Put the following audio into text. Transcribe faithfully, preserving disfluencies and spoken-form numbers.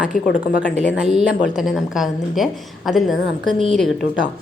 ആക്കി കൊടുക്കുമ്പോൾ കണ്ടില്ലേ, നല്ല പോലെ തന്നെ നമുക്ക് അതിന്റെ അതിൽ നിന്ന് നമുക്ക് നീര് കിട്ടും കേട്ടോ.